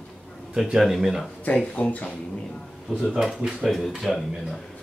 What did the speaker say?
在家里面啊？在工厂里面。不是，他不是在你的家里面啊。